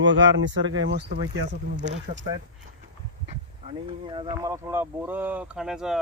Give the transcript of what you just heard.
हिरवगार निसर्ग आहे मस्तपैकी, असं तुम्ही बघू शकतायत. आणि आज आम्हाला थोडा बोरं खाण्याचा.